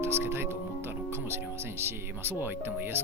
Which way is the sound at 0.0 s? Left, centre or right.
Right.